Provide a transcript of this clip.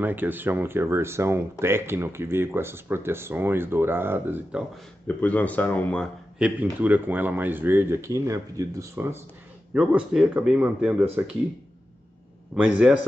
Né, que eles chamam que é a versão Tecno, que veio com essas proteções douradas e tal. Depois lançaram uma repintura com ela mais verde aqui, né, a pedido dos fãs. Eu gostei, acabei mantendo essa aqui, mas essa